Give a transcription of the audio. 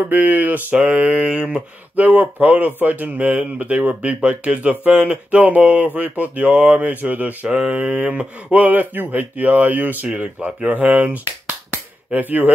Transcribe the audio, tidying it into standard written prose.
Be the same. They were proud of fighting men, but they were beat by kids to fend. Del Murphy put the army to the shame. Well, if you hate the IUC, then clap your hands. If you